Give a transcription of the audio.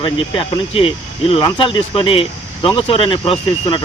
అని చెప్పి అక్కడి నుంచి వీళ్ళు లంచాలు తీసుకొని దొంగ చోరని ప్రోత్సహిస్తున్నటువంటి.